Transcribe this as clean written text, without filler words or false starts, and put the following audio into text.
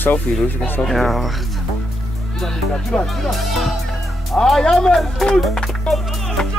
Selfie, Roes, ik een selfie. Ja, wacht. Ah, jammer, is goed.